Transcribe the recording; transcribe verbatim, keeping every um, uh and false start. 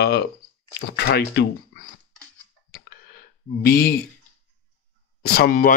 Try to be someone.